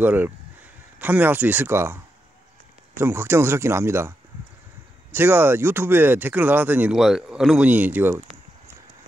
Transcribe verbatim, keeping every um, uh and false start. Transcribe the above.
이거를 판매할 수 있을까 좀 걱정스럽긴 합니다. 제가 유튜브에 댓글을 달았더니 누가 어느 분이 지금.